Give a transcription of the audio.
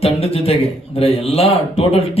ತಂಡದ ಜೊತೆಗೆ, ಅಂದರೆ ಎಲ್ಲ ಟೋಟಲ್.